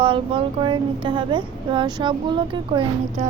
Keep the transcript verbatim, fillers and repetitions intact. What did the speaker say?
বল বল করে নিতে হবে। এবার সবগুলোকে করে নিতে হবে।